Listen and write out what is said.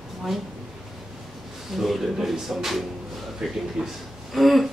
Why? So that is something affecting his.